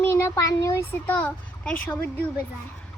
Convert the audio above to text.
মিনা পানি হয়েছে তো, তাই সবাই ডুবে যায়।